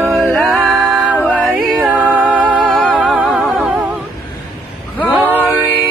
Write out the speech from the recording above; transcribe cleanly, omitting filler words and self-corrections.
Láwa yìí o. Kọrin.